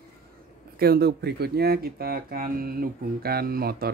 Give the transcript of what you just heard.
Oke, untuk berikutnya kita akan hubungkan motor.